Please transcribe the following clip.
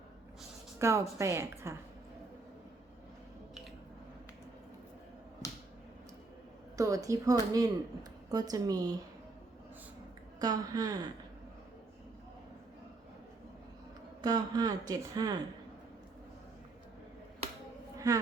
98 ค่ะ ตัวที่พ่อเน้นก็จะมี 95 95 75 5